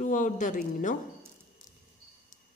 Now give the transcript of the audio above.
Throughout the ring, no?